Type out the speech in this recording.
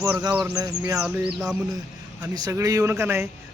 बोरगावरनं मी आलोय लांबनं आणि सगळे येऊन का नाही.